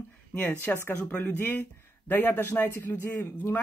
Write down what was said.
Нет, сейчас скажу про людей. Да я даже на этих людей внимания.